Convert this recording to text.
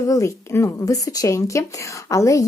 Великі, ну, височенькі, але